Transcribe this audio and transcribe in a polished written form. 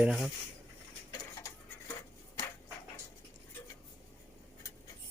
นะครับ